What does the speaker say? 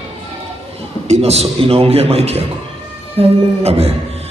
Inaongea maiki yako. Amen.